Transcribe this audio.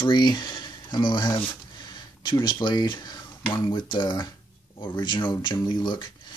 Three, I'm going to have two displayed, one with the original Jim Lee look.